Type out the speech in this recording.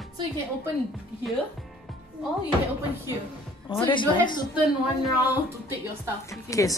So you can open here, or you can open here. So you don't have to turn one round to take your stuff. You can Okay,